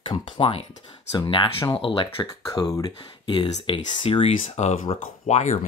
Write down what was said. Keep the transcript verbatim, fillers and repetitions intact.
compliant. So National Electric Code is a series of requirements.